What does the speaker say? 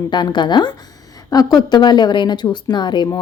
ఉంటాను కదా, కొత్త వాళ్ళు ఎవరైనా చూస్తున్నారేమో.